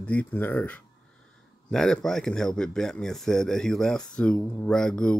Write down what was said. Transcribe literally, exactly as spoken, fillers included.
Deep in the earth. Not if I can help it, Batman said as he lassoed Ragu.